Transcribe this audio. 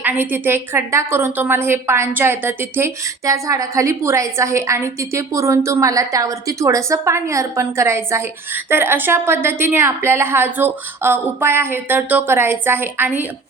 आणि तिथे एक खड्डा करून तुम्हाला हे पान जे आहे तर तिथे त्या झाडाखाली पुरायचं आहे आणि तिथे पुरून तुम्हाला त्यावरती थोडंसं पाणी अर्पण करायचं आहे. तर अशा पद्धतीने आपल्याला हा जो उपाय आहे तर तो करायचा आहे. आणि